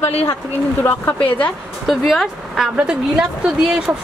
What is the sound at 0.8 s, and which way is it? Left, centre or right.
Speech, left.